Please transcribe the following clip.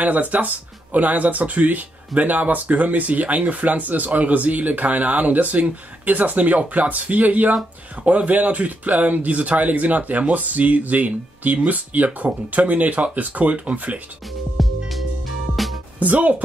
Einerseits das und einerseits natürlich, wenn da was gehirnmäßig eingepflanzt ist, eure Seele, keine Ahnung. Deswegen ist das nämlich auch Platz 4 hier. Oder wer natürlich diese Teile gesehen hat, der muss sie sehen. Die müsst ihr gucken. Terminator ist Kult und Pflicht. So,